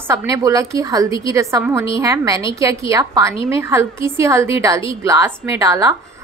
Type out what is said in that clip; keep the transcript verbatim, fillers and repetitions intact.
सबने बोला कि हल्दी की रस्म होनी है। मैंने क्या किया, पानी में हल्की सी हल्दी डाली, ग्लास में डाला।